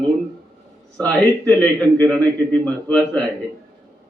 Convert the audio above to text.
साहित्य लेखन करणं किती महत्त्वाचं आहे.